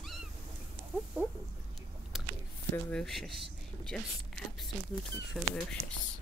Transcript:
Ooh, ooh. Ferocious. Just absolutely ferocious.